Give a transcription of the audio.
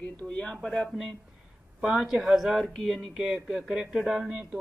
तो यहाँ पर आपने 5000 की यानी कि करेक्टर डालने हैं। तो।